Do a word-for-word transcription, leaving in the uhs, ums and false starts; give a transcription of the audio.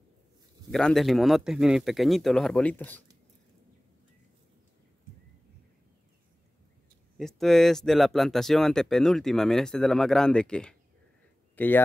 Grandes limonotes, miren, pequeñitos los arbolitos. Esto es de la plantación antepenúltima, miren, esta es de la más grande que, que ya.